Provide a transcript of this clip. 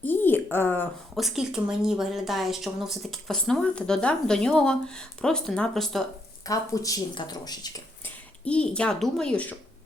І оскільки мені виглядає, що воно все-таки кваснувате, додам до нього просто-напросто капучинка трошечки. І я думаю, що.